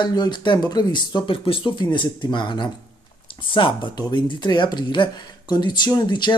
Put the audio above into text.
Il tempo previsto per questo fine settimana. Sabato 23 aprile, condizioni di cielo.